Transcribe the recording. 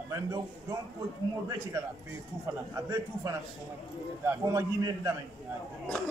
Bari m be donc ko moo bee cika la. A bee tu fanaŋ. A bee tu fanaŋ. Kooma jiimee te daameŋ.